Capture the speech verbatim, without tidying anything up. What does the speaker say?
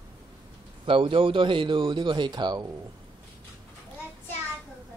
漏咗好多氣咯，呢個氣球。我揸佢。